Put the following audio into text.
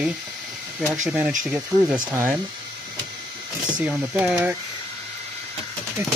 We actually managed to get through this time. Let's see on the back. I